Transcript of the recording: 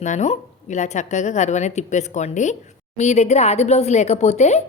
ఇలా చక్కగా కరువు అనేది తిప్పేసుకోండి. మీ దగ్గర ఆది బ్లౌజ్ లేకపోతే